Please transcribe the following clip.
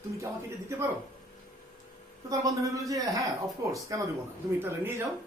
তুমি কি আমাকে এটা দিতে পারো? তো তার বান্ধবী বললো যে হ্যাঁ, অফকোর্স, কেন দেবো না, তুমি তাহলে নিয়ে যাও।